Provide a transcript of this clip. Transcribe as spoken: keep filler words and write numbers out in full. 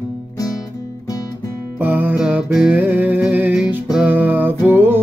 Parabéns pra você.